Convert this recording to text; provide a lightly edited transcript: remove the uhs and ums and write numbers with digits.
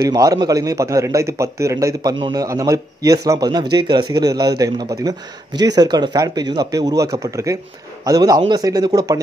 தெரியும். ஆரம்ப காலங்களே பார்த்தீங்கன்னா 2010, 2011 அந்த மாதிரி இயர்ஸ்லாம் பார்த்தீங்கன்னா விஜய்க்கு ரசிகர்கள் இல்லாத டைம்லாம் பார்த்தீங்கன்னா விஜய் சாருக்கான ஃபேன் பேஜ் வந்து அப்பயே உருவாக்கப்பட்டிருக்கு. அது வந்து அவங்க சைட்லேருந்து கூட பண்ணி.